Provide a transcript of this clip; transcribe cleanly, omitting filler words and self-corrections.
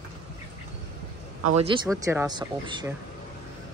А вот здесь вот терраса общая.